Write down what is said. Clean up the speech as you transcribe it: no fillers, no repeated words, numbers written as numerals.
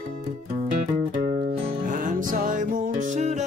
Hän sai mun sydän.